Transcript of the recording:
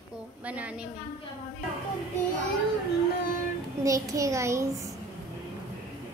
को बनाने में। देखिए गाइस।